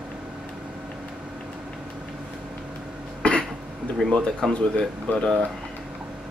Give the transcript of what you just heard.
The remote that comes with it, but.